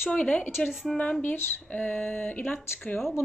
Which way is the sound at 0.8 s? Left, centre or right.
Centre.